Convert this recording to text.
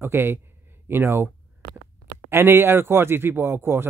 Okay, you know, and of course, these people, of course,